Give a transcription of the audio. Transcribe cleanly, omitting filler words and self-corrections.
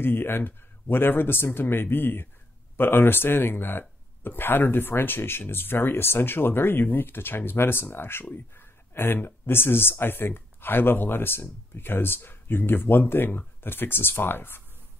And whatever the symptom may be, but understanding that the pattern differentiation is very essential and very unique to Chinese medicine, actually. And this is, I think, high-level medicine because you can give one thing that fixes five.